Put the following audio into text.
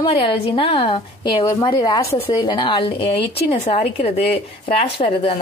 மாதிரி அலர்ஜினா ஒரு மாதிரி ரேஷஸ் இல்லைன்னா இச்சினஸ் அரிக்கிறது, ரேஷ் வர்றது, அந்த